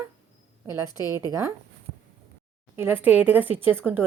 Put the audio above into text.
ఇలా స్ట్రేట్గా స్టిచ్ చేసుకుంటూ.